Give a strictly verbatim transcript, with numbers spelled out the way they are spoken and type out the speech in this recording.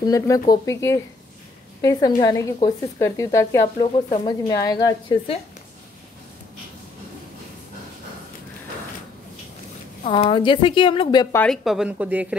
Minute में copy के पे समझाने की कोशिश करती हूँ ताकि आप लोगों को समझ में आएगा अच्छे से। जैसे कि हम लोग व्यापारिक प्रबंध को देख रहे।